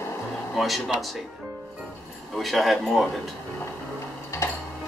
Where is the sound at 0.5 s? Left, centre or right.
Centre.